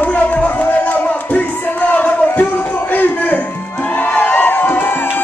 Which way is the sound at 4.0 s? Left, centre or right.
Left.